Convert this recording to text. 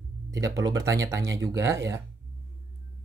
Tidak perlu bertanya-tanya juga ya.